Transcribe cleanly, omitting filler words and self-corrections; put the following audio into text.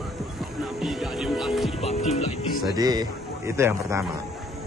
Jadi itu yang pertama.